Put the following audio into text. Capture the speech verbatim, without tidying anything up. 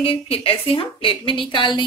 फिर ऐसे हम प्लेट में निकाल लेंगे।